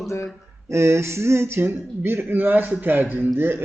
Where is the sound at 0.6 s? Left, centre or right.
Right.